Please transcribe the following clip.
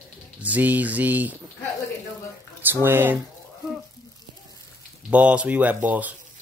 ZZ, Twin, Boss, where you at, Boss?